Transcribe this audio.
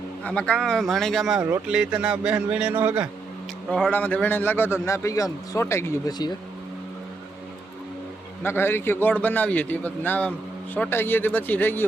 આમાં કાં માણીગામાં રોટલી તો ના બહેન વીણે નો હગા, રોહડામાંથી વીણે લાગો તો ના પી ગયો, સોટાઈ ગયું. પછી નકર હરીખી ગોળ બનાવી હતી, પછી ના સોટાઈ ગઈ હતી, પછી રહી ગયું.